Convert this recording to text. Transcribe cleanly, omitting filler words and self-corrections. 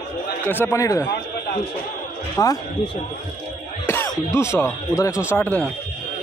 कैसे पनीर है? हाँ 200, उधर 160 दें।